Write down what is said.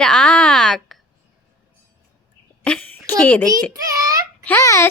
আখ খেয়ে দেখছে। হ্যাঁ।